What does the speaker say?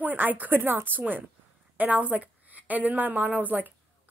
Point I could not swim. And I was like, and in my mind I was like,